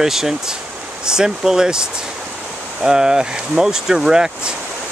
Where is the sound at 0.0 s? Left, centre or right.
Centre.